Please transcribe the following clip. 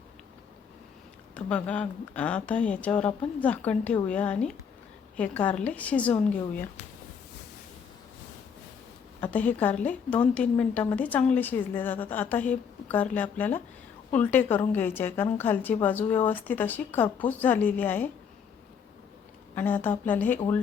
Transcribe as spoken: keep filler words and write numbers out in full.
तर बघा, आता याच्यावर आपण झाकण ठेवूया आणि हे कारले शिजवून घेऊया. आता हे कारले दोन तीन मिनटामध्ये चांगले शिजले जातात. आता हे कारले आपल्याला उलटे करून घ्यायचे आहे, कारण खालची बाजू व्यवस्थित अशी खरपूस झालेली आहे. आणि आता आपल्याला हे उल